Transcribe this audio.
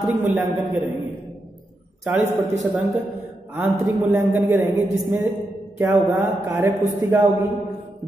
आंतरिक मूल्यांकन के रहेंगे। 40% अंक आंतरिक मूल्यांकन के रहेंगे, जिसमें क्या होगा, कार्य पुस्तिका होगी,